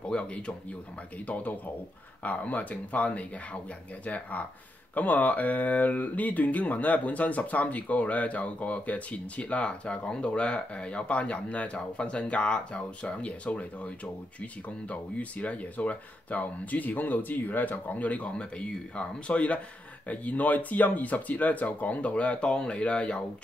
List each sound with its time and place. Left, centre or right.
0.1 s speech: centre